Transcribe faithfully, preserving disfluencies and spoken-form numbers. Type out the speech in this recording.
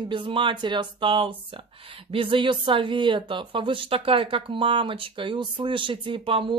Без матери остался, без ее советов. А вы ж такая, как мамочка, и услышите, и поможете.